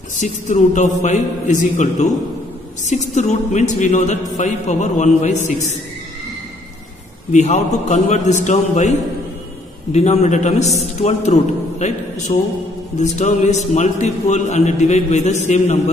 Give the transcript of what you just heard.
Sixth root of 5 is equal to, sixth root means we know that 5 power 1 by 6. We have to convert this term by denominator term is 12th root, right? So this term is multiple and divide by the same number.